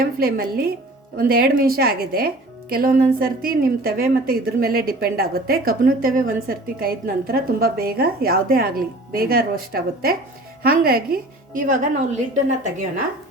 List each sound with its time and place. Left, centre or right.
0.0 s speech: right